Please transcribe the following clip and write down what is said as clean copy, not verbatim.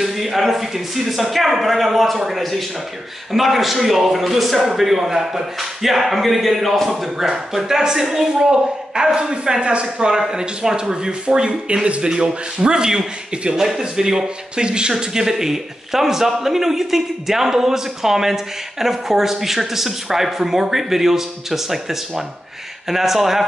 I don't know if you can see this on camera, but I got lots of organization up here. I'm not going to show you all of it. I'll do a separate video on that, but yeah, I'm going to get it off of the ground. But that's it overall. Absolutely fantastic product, and I just wanted to review for you in this video review. If you like this video, please be sure to give it a thumbs up. Let me know what you think down below as a comment, and of course, be sure to subscribe for more great videos just like this one. And that's all I have.